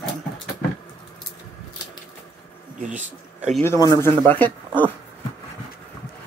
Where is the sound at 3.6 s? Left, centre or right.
Centre.